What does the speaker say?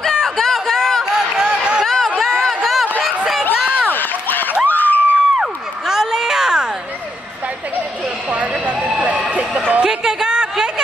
Girl, go, girl! Go, girl, go, Pixie, go! Woo! Go, Leah! Start taking it to the park or something. Kick the ball. Kick it, girl, kick.